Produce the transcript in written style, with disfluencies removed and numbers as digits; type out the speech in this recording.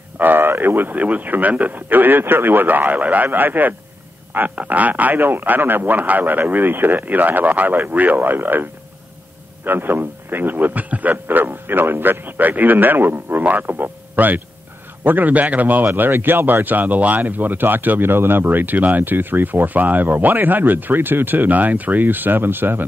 It was tremendous. It certainly was a highlight. I don't have one highlight. I really should, you know, I have a highlight reel. I've done some things with that are, you know, in retrospect, even then were remarkable. Right. We're going to be back in a moment. Larry Gelbart's on the line. If you want to talk to him, you know the number, 829-2345 or 1-800-322-9377.